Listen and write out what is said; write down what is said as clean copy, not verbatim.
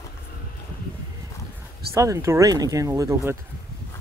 Starting to rain again a little bit.